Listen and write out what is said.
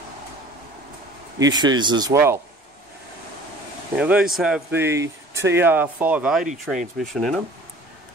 Issues as well. Now these have the TR580 transmission in them.